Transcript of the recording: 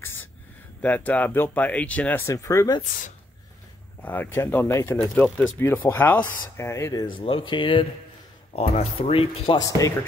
That built by H&S Improvements. Kendall Nathan has built this beautiful house, and it is located on a 3+ acre.